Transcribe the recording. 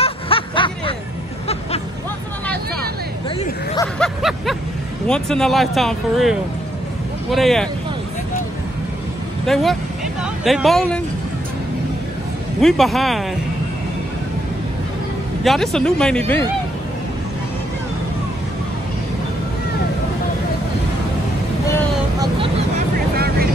Take it in. Once in a lifetime. Once in a lifetime, for real. Where they at? They what? They bowling? We behind. Y'all, this a new main event. Well, a couple of my friends already.